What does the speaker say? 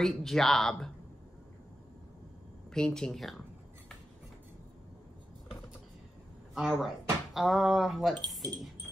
Great job painting him. All right, let's see.